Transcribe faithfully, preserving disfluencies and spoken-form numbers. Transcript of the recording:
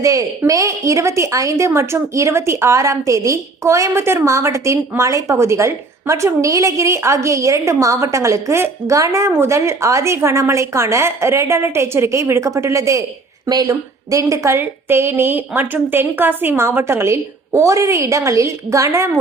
மே இருபத்தி ஐந்து மற்றும் இருபத்தி ஆறாம் தேதி கோயம்புத்தூர் மாவட்டத்தின் மலைப்பகுதிகள் மற்றும் நீலகிரி ஆகிய இரண்டு மாவட்டங்களுக்கு கன முதல் அதி கனமழைக்கான ரெட் அலர்ட் எச்சரிக்கை விடுக்கப்பட்டுள்ளது. மேலும் திண்டுக்கல், தேனி மற்றும் தென்காசி மாவட்டங்களில் ஓரிரு இடங்களில் கன.